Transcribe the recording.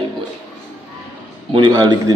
Moun yo pa vle kite.